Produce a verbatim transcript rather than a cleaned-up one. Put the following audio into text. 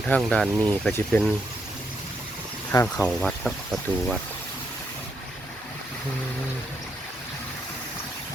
ทางด้านนี้ก็จะเป็น ทางเข้าวัดเนาะประตูวัด อืม